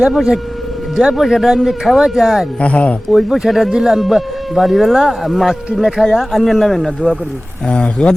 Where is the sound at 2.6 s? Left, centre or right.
Left.